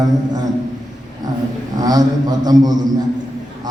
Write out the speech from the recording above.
6 19.